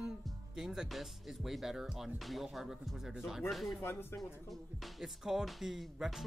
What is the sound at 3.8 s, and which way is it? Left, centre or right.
Speech, left.